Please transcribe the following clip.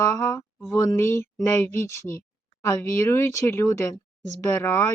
Вони не вічні, а віруючі люди збирають.